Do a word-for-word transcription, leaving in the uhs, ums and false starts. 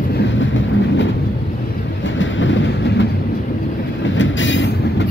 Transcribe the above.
(no speech)